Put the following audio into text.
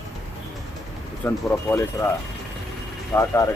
ಯಶವಂತಪುರ ಪೊಲೀಸರ ಸಹಕಾರ.